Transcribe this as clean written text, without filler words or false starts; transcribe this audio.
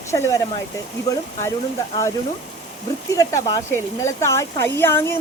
പരമായിട്ട് ഇവളും അരുണും വൃത്തികെട്ട ഭാഷയിൽ ഇന്നലത്തെ ആ കൈയാങ്ങി.